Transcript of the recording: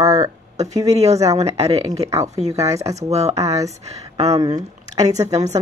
Are a few videos that I want to edit and get out for you guys, as well as I need to film some.